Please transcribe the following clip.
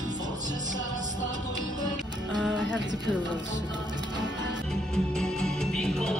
I have to put a little sugar.